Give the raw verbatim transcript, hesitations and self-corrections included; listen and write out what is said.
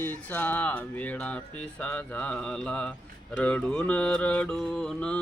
चा वेडा पिसा झाला रडून रडून.